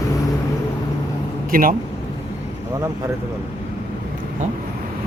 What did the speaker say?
কি নাম? আমার নাম ফারিদুল আলম। হ্যাঁ।